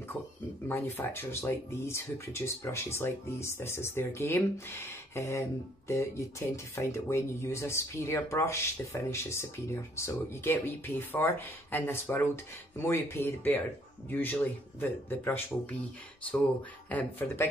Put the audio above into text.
Manufacturers like these who produce brushes like these, this is their game. You tend to find that when you use a superior brush, the finish is superior. So you get what you pay for in this world. The more you pay, the better usually the brush will be. So for the big